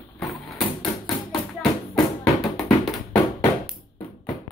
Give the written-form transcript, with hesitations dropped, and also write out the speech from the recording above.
Do the drum solo.